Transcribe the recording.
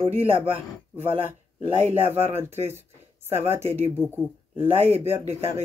Produit là-bas, voilà, l'ail là va rentrer, ça va t'aider beaucoup. L'ail et beurre de karité.